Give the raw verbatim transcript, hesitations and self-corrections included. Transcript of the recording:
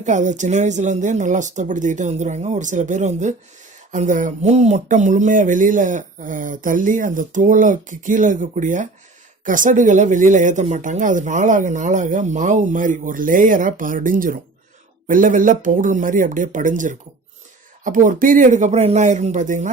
அதை சின்ன வயசுலேருந்தே நல்லா சுத்தப்படுத்திக்கிட்டே வந்துடுவாங்க. ஒரு சில பேர் வந்து அந்த முன் மொட்டை முழுமையாக வெளியில் தள்ளி அந்த தோலை கீழே இருக்கக்கூடிய கசடுகளை வெளியில் ஏற்ற மாட்டாங்க. அது நாளாக நாளாக மாவு மாதிரி ஒரு லேயராக படிஞ்சிரும். வெள்ளை வெள்ளை பவுடர் மாதிரி அப்படியே படிஞ்சிருக்கும். அப்போ ஒரு பீரியடுக்கு அப்புறம் என்ன ஆயிரும்னு பார்த்தீங்கன்னா.